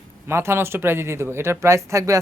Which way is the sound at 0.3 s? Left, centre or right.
Right.